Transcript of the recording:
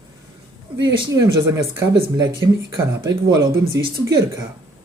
Wyjaśniłem, że zamiast kawy z mlekiem i kanapek wolałbym zjeść cukierka.